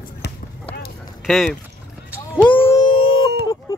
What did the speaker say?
Came. Woo!